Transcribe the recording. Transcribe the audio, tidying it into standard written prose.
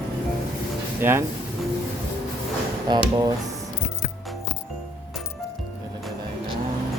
Yan. Tapos, lalagay tayo ng